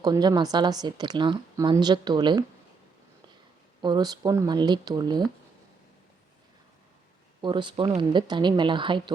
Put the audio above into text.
கொஞ்சம் மசாலா சேர்த்துக்கலாம். மஞ்சத்தூள், ஒரு ஸ்பூன் மல்லித்தூள், ஒரு ஸ்பூன் வந்து தனி மிளகாய் தூள்.